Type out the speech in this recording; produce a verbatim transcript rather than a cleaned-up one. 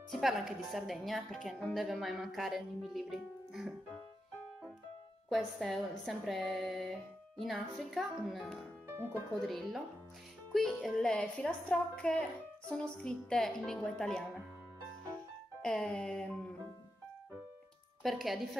Si parla anche di Sardegna, perché non deve mai mancare nei miei libri. Questo è sempre in Africa, un, un coccodrillo. Qui le filastrocche sono scritte in lingua italiana, ehm, perché a differenza